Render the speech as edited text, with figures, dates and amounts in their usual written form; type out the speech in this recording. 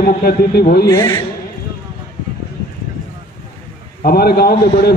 मुख्य अतिथि वही है हमारे गांव के बड़े।